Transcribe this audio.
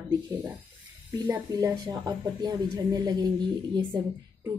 दिखेगा, पीला पीला सा, और पत्तियां भी झड़ने लगेंगी, ये सब टूट।